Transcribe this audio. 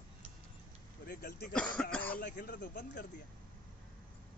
और एक गलती कर रहे थे, आड़ा वल्ला खेल रहे थे, बंद कर दिया।